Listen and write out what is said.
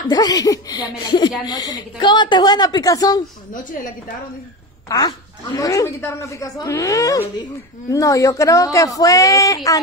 Ya anoche me quitaron. ¿Cómo te fue en la picazón? Anoche la quitaron, dijo. Ah. Anoche me quitaron la picazón. No, yo creo que fue.